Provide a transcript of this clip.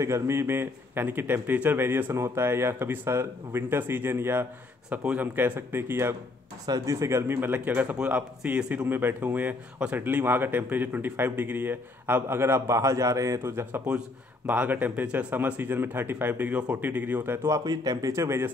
गर्मी में यानी कि टेम्परेचर वेरिएशन होता है, या कभी विंटर सीजन, या सपोज हम कह सकते हैं कि या सर्दी से गर्मी, मतलब कि अगर सपोज आप किसी एसी रूम में बैठे हुए हैं और सडनली वहाँ का टेम्परेचर 25 डिग्री है, अब अगर आप बाहर जा रहे हैं तो जब सपोज बाहर का temperature summer season में 35 डिग्री और 40 डिग्री होता है, तो आपको ये टेम्परेचर वेरिएशन।